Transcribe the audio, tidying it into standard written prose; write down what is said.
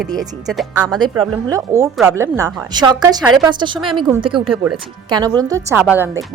দিয়েছি, যাতে আমাদের প্রবলেম হলে ওর প্রবলেম না হয়। সকাল 5:30টার সময় আমি ঘুম থেকে উঠে পড়েছি। কেন বলুন তো? চা বাগান দেখবো।